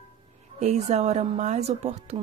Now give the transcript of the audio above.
Eis a hora mais oportuna.